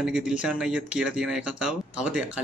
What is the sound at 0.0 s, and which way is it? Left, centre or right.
A man's voice, centre.